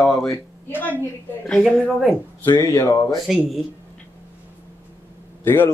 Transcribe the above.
Va a ver. Ella me va a ver. Sí, ella la va a ver. Sí. Dígale.